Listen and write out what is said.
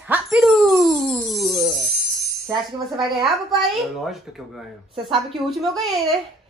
Rápido! Você acha que você vai ganhar, papai? É lógico que eu ganho. Você sabe que o último eu ganhei, né?